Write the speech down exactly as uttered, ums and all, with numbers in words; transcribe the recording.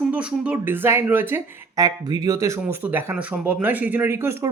সুন্দর সুন্দর ডিজাইন রয়েছে, এক ভিডিওতে সমস্ত দেখানো সম্ভব নয়, সেই জন্য রিকোয়েস্ট করব।